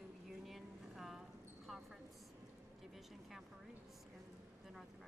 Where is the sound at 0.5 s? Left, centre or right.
Centre.